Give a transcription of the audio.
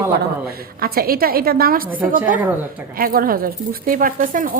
করা লাগে। আচ্ছা, এটার দাম আসতেছে কত? 11,000 টাকা। 11,000। বুঝতেই পারতেছেন।